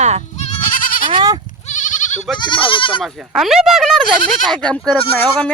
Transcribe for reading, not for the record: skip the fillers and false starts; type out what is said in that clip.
हा? तू बघ की माझा तमाशा. आम्ही बघणार आहे, मी काय काम करत नाही हो का मी.